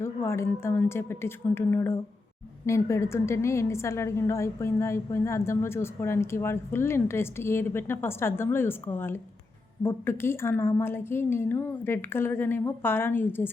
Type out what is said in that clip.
వాడు ఎంత మంచిగా పెట్టించుకుంటున్నాడో. నేను పెడుతుంటేనే ఎన్నిసార్లు అడిగిండో, అయిపోయిందా అయిపోయిందా అద్దంలో చూసుకోవడానికి. వాడికి ఫుల్ ఇంట్రెస్ట్, ఏది పెట్టినా ఫస్ట్ అద్దంలో చూసుకోవాలి. బొట్టుకి ఆ నామాలకి నేను రెడ్ కలర్గానేమో పారాని యూజ్ చేశాను.